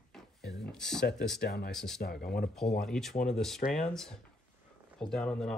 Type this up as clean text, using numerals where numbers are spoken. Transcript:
And set this down nice and snug. I want to pull on each one of the strands, pull down on the knot.